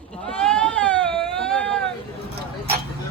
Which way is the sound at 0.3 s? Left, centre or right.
Centre.